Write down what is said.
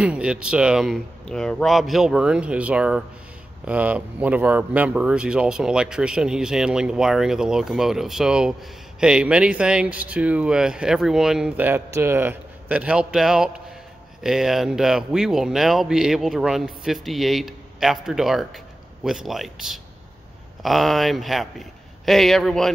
It's Rob Hilburn is our one of our members. He's also an electrician. He's handling the wiring of the locomotive. So, hey, many thanks to everyone that helped out, and we will now be able to run 58 after dark with lights. I'm happy. Hey, everyone.